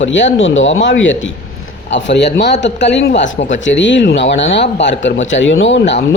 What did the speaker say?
ફરિયાદ નોંધવામાં આવી હતી. આ ફરિયાદમાં તત્કાલીન વાસ્મો કચેરી લુણાવાડાના 12 કર્મચારીઓનો નામ.